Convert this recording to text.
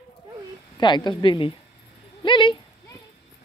Kijk, dat is Billy. Lily.